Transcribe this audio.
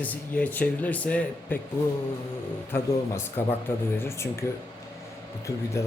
Çevrilirse pek bu tadı olmaz. Kabak tadı verir. Çünkü bu tür vidalar.